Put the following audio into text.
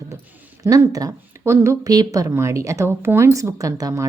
ನಂತರ ಒಂದು ಪೇಪರ್ ಮಾಡಿ ಅಥವಾ ಪಾಯಿಂಟ್ಸ್ ಬುಕ್ ಅಂತ.